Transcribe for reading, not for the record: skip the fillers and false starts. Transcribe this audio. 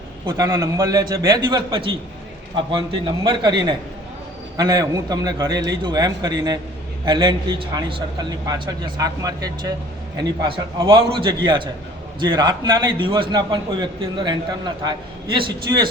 પોતાનો નંબર લે છે. 2 દિવસ પછી આ ફોનથી નંબર કરીને અને હું તમને ઘરે લઈ જાઉં એમ કરીને એલએન્ડટી છાણી સર્કલની પાછળ જે શાક માર્કેટ છે એની પાછળ અવાવરું જગ્યા છે, જે રાતના નહીં દિવસના પણ કોઈ વ્યક્તિ અંદર એન્ટર ન થાય એ સિચ્યુએશન.